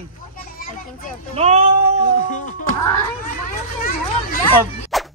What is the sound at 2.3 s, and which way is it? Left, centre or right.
Music, left.